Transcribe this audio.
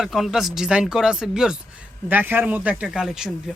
Contrast design করা আছে viewers, দেখার মতো একটা কালেকশন।